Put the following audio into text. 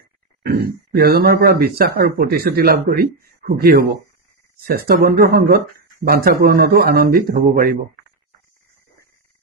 প্ৰিয়জনৰ পৰা বিশ্বাস আৰু প্ৰতিশ্ৰুতি লাভ কৰি সুখী হ'ব। শ্ৰেষ্ঠ বন্ধুৰ সংগত বাঞ্ছা পূৰণতো আনন্দিত হ'ব পাৰিব।